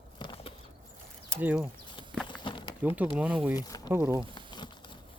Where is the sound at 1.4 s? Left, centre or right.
Centre.